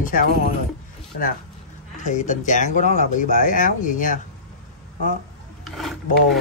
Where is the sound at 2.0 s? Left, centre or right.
Left.